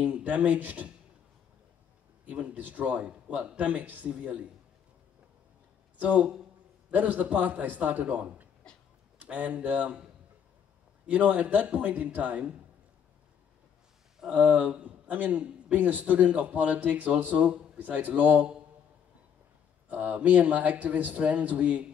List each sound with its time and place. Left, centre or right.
0.0 s speech: right
2.2 s speech: right
5.9 s a man's voice: right
11.1 s speech: right
14.4 s a man's voice: right
19.9 s speech: right